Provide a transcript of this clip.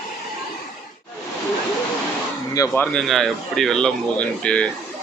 இங்கே பாருங்கங்க எப்படி வெள்ளம் போகுதுன்ட்டு.